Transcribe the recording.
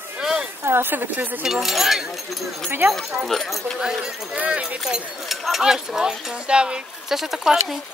A Filip, čuješ za tebou? Videl? Ne. Нє сце. Chceš to kvašný?